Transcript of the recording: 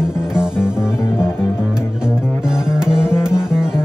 (no speech)